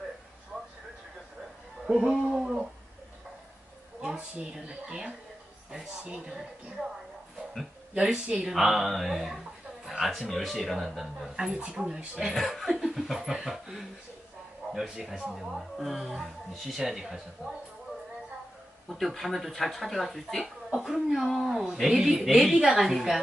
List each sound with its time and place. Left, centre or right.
1.9 s speech: centre
2.3 s speech: centre
4.5 s speech: centre
7.9 s speech: centre
12.3 s speech: centre
18.9 s speech: centre